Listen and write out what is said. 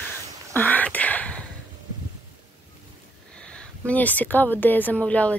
От. Мені ж цікаво, де я замовляла.